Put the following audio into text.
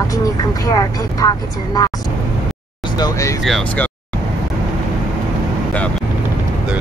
Can you compare a pickpocket to a master? There's no A's. Go. Happening.